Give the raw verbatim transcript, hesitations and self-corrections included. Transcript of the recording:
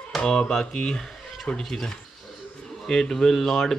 और बाकी छोटी चीज़ें। It will not.